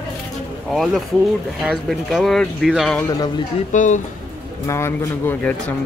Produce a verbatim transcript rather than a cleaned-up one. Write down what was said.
All the food has been covered. These are all the lovely people. Now I'm gonna go get some.